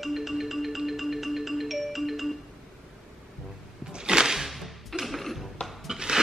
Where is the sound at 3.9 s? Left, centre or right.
Right.